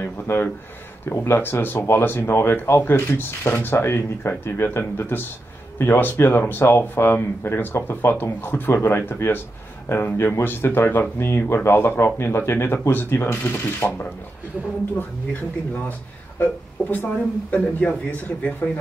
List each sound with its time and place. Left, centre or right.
0.0 s speech: left
16.3 s speech: left